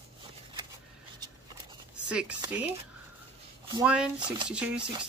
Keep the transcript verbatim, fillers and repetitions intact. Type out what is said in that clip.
sixty, one, sixty-two, sixty.